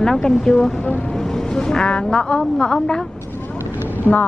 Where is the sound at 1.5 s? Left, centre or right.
Centre.